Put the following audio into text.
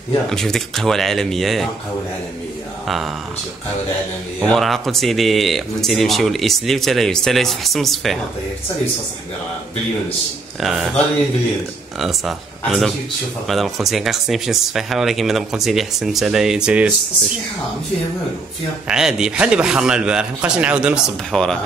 نمشيو في ديك القهوة العالمية ياك؟ القهوة العالمية. نمشيو القهوة العالمية. وموراها قلتي لي نمشيو لإسلي وتلايوس، تلايوس في حسن الصفيحه. طيب تلايوس صاحبي راه بليونس. أفضل من بليونس. صافي. مادام قلتي كان خصني نمشي للصفيحه، ولكن مادام قلتي لي حسن تلايوس. الصفيحه ما فيها والو، فيها عادي بحال اللي بحرنا البارح، مابقاش نعاودو نفس البحوره.